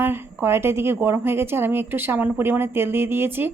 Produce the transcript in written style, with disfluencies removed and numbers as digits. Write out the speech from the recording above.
আর কড়াইটা এদিকে গরম হয়ে গেছে, আর আমি একটু সামান্য পরিমাণে তেল দিয়ে দিয়েছি।